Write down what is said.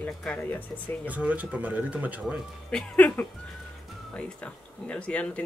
La cara ya se sella. Eso lo he hecho para Margarita Machahuay. Ahí está. Ahora sí ya no tiene.